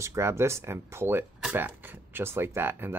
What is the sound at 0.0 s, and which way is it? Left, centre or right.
Speech, right.